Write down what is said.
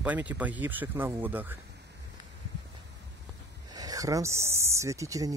Памяти погибших на водах. Храм святителя.